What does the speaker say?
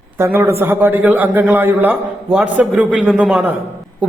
തങ്ങളുടെ സഹപാഠികൾ അംഗങ്ങളായുള്ള വാട്സപ്പ് ഗ്രൂപ്പിൽ നിന്നുമാണ്.